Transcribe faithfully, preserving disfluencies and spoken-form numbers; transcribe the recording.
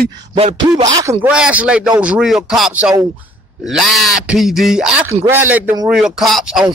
But people, I congratulate those real cops on Live P D. I congratulate them real cops on